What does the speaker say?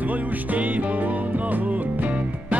Svoju štíhlu nohu.